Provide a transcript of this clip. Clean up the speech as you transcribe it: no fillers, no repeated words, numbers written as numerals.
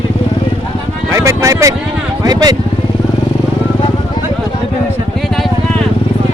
Maipit, maipit, maipit.